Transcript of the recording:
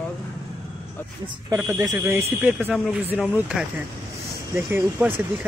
इस पेड़ पर देख सकते हैं, इसी पेड़ पर से हम लोग उस दिन अमरूद खाए थे। देखिए ऊपर से दिख।